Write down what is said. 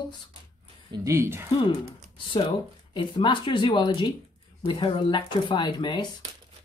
Indeed. So, it's the Master of Zoology with her electrified mace.